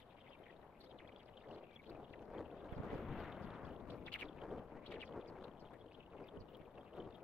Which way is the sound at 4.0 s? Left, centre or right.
Left.